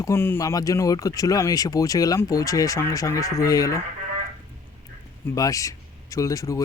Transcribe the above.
তখন আমার জন্য ওয়েট করছিলো, আমি এসে পৌঁছে গেলাম। পৌঁছে সঙ্গে সঙ্গে শুরু হয়ে গেল, বাস চলতে শুরু।